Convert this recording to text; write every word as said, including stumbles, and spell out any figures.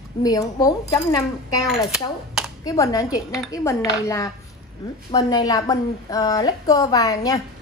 Miệng bốn chấm năm, cao là sáu. Cái bình này anh chị nè, cái bình này là bình này là bình uh, lắc cơ vàng nha.